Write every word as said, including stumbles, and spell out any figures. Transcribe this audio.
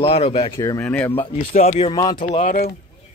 Back here, man. Yeah, you still have your Amontillado?